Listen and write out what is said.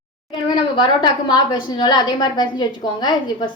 ஏற்கனவே நம்ம பரோட்டாக்கு மாவு பிசைஞ்சோம்ல, அதே மாதிரி பிசைஞ்சு வச்சுக்கோங்க. இது இப்போ.